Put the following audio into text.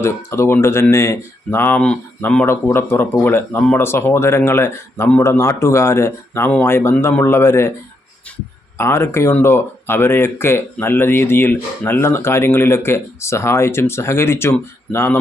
അതുകൊണ്ട് തന്നെ നാം നമ്മുടെ കൂടപ്പിറപ്പുകളെ, നമ്മുടെ സഹോദരങ്ങളെ, നമ്മുടെ നാട്ടുകാരെ, നാമുമായി ബന്ധമുള്ളവരെ ആരൊക്കെയുണ്ടോ അവരെയൊക്കെ നല്ല രീതിയിൽ നല്ല കാര്യങ്ങളിലൊക്കെ സഹായിച്ചും സഹകരിച്ചും നാം.